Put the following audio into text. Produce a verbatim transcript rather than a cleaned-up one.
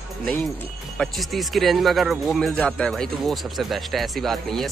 नहीं, पच्चीस तीस की रेंज में अगर वो मिल जाता है भाई तो वो सबसे बेस्ट है, ऐसी बात नहीं है।